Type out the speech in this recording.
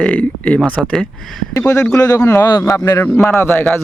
এই মাছাতে। এই প্রজেক্টগুলো যখন আপনার মারা যায় গাছ।